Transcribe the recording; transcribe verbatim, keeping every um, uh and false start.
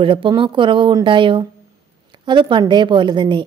കുഴപ്പമോ കുറവോ ഉണ്ടായോ? അത് പണ്ടേ പോലെ തന്നെ.